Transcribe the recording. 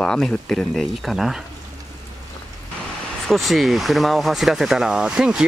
雨降ってるんでいいかな。少し車を走らせたら天気。